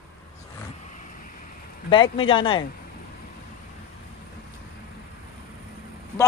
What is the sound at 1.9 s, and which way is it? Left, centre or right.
Speech, centre.